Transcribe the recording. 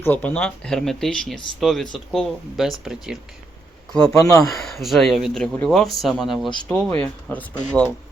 Клапана герметичні 100% без притірки. Клапана вже я відрегулював, все мене влаштовує. Розпредвал.